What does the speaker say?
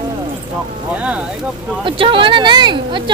Ua tsaug na neeg, ua tsaug.